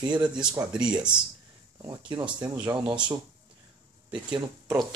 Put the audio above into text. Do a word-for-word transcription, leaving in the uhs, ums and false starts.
Feira de Esquadrias. Então aqui nós temos já o nosso pequeno protótipo.